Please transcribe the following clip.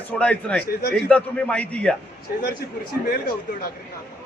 सोडायचं नाही. एकदा तुम्ही माहिती घ्या. शेजारची खुर्ची मिळेल का उद्धव ठाकरेंना?